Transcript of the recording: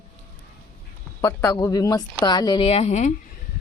पत्तागोबी मस्त आलेली आहे.